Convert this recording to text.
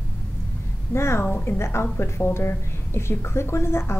Now, in the output folder, if you click one of the